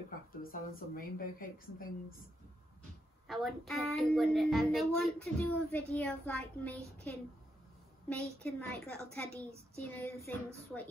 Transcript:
Craft, they were selling some rainbow cakes and things. I want to do I want to do a video of like making like little teddies. Do you know the things what